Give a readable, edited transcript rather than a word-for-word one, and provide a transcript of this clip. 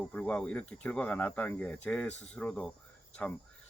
불구하고 이렇게 결과가 났다는 게 제 스스로도 참.